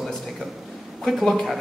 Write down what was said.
Let's take a quick look at it.